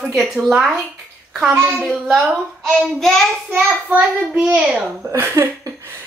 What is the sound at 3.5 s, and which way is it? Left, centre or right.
Speech, right.